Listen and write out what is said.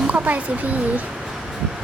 เข้าไปสิพี่